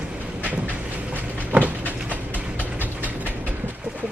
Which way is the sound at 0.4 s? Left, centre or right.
Right.